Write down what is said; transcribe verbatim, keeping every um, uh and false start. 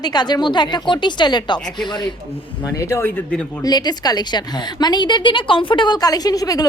কাজের মধ্যে একটা কোটি স্টাইলের টপ। একেবারে, মানে এটাও ঈদের দিনে পড়বে। লেটেস্ট কালেকশন, মানে ঈদের দিনে কমফোর্টেবল কালেকশন হিসেবে এগুলো।